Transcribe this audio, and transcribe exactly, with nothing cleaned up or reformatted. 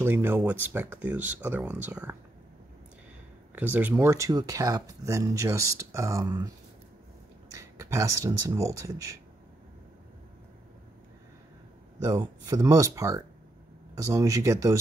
Know what spec those other ones are, because there's more to a cap than just um, capacitance and voltage. Though, for the most part, as long as you get those